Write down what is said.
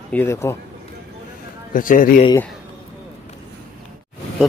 ये देखो कचहरी है ये। तो।